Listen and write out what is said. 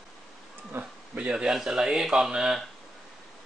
Bây giờ thì anh sẽ lấy con.